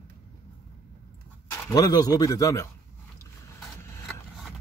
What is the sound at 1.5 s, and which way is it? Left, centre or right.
Speech, centre.